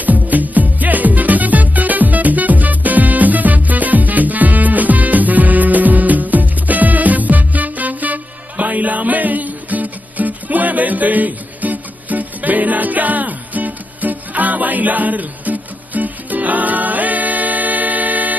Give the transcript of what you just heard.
Yeah. Báilame, muévete, ven acá a bailar. Ae.